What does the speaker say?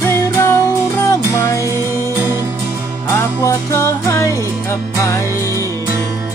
ให้เราเริ่มใหม่ หากว่าเธอให้อภัย